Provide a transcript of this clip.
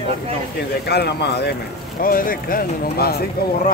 No, de carne nada más, deme. Oh, es de carne nomás. A 5 borrachos.